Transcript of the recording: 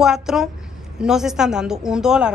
4 nos están dando $1.